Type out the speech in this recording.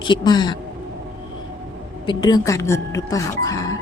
คิดมาก เป็นเรื่องการเงินหรือเปล่าคะ?